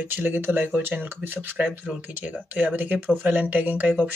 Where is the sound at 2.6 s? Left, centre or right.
Right.